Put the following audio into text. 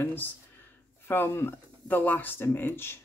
From the last image.